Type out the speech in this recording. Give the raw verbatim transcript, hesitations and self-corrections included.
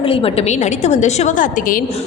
மட்டுமே நடித்து வந்த சிவகார்த்திகேயன்.